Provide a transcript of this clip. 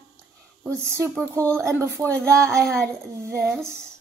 It was super cool. And before that, I had this.